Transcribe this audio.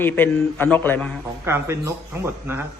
นี่เป็นนกอะไรมาฮะ ของกลางเป็นนกทั้งหมดนะฮะ